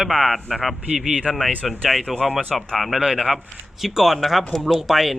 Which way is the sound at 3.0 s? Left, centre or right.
Centre.